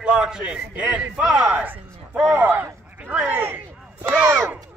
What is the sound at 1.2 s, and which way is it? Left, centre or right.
Speech, centre.